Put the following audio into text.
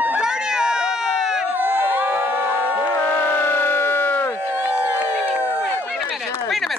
Party on! Wait a minute, wait a minute.